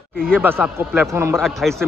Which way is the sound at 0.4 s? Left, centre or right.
Centre.